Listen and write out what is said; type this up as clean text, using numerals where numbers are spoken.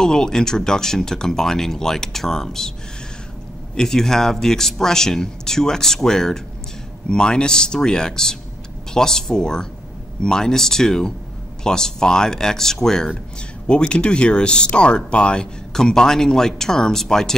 A little introduction to combining like terms. If you have the expression 2x squared minus 3x plus 4 minus 2 plus 5x squared, what we can do here is start by combining like terms by